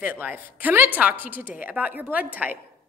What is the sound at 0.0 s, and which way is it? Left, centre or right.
A woman's voice, right.